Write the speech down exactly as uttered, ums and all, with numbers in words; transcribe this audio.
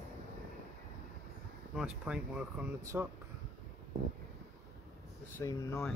Nice paintwork on the top. They seem nice.